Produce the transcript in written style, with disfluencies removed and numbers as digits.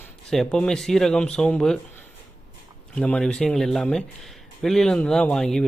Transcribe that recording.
So எப்போவுமே சீரகம், சோம்பு இந்த மாதிரி விஷயங்கள் எல்லாமே வெளியிலேருந்து தான் வாங்கி.